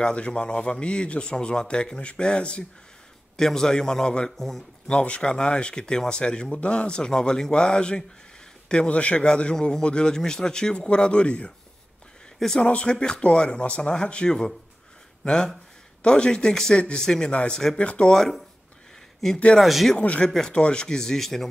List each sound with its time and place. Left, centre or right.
0.0 s a man's voice: left
3.3 s speech: centre
4.4 s speech: centre
4.8 s a man's voice: left
12.4 s a man's voice: centre
18.1 s speech: centre
20.0 s a man's voice: left
20.2 s speech: centre